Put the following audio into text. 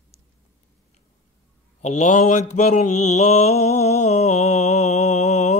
الله أكبر الله.